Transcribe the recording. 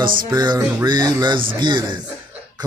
Spell and read. Let's get it.